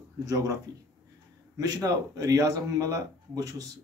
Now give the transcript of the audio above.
جاگرافی۔ مےٚ چھُ ناو ریاض احمد ملا، بہٕ چھُس۔